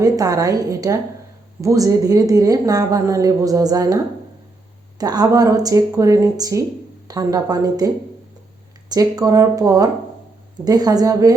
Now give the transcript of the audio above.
তারাই এটা বুঝে, ধীরে ধীরে না বানালে বোঝা যায় না। তা আবারও চেক করে নিচ্ছি ঠান্ডা পানিতে। চেক করার পর দেখা যাবে।